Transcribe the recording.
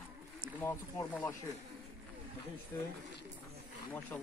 İdmançı formalaşır. Başa düşdün? Maşallah.